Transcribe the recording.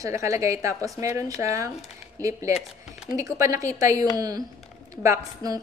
Siya nakalagay. Tapos, meron siyang leaflets. Hindi ko pa nakita yung box nung